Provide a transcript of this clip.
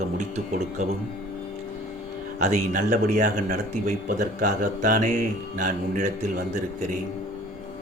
முடித்து கொடுக்கவும் அதை நல்லபடியாக நடத்தி வைப்பதற்காகத்தானே நான் உன்னிடத்தில் வந்திருக்கிறேன்.